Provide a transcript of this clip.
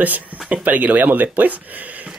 Para que lo veamos después.